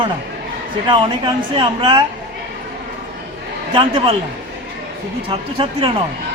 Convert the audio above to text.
না, সেটা অনেকাংশে আমরা জানতে পারলাম। শুধু ছাত্রছাত্রীরা নয়।